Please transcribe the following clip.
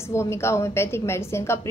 Vomica homeopathic medicine का।